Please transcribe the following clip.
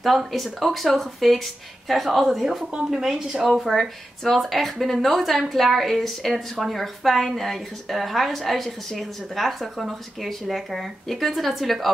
Dan is het ook zo gefixt. Ik krijg er altijd heel veel complimentjes over. Terwijl het echt binnen no time klaar is. En het is gewoon heel erg fijn. Je haar is uit je gezicht, dus het draagt ook gewoon nog eens een keertje lekker. Je kunt het natuurlijk